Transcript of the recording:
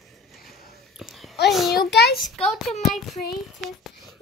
When you guys go to my creative.